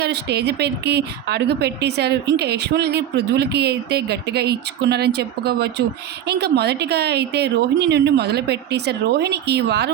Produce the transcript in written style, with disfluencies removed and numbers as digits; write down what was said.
Stage పైకి అడుగు పెట్టేశారు. ఇంకా యశ్వంతులకి పృథ్వీలకి అయితే గట్టిగా ఇచ్చుకున్నారని చెప్పుకోవచ్చు. ఇంకా మొదటిగా అయితే రోహిణి నుండి మొదలు పెట్టేశారు. రోహిణి ఈ వారం.